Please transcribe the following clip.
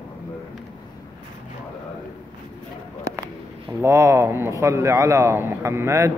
اللهم صل على محمد.